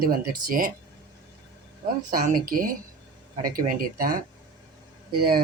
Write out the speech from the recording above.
வந்துடுச்சு. இப்போ சாமிக்கு படைக்க வேண்டியது தான். இதை.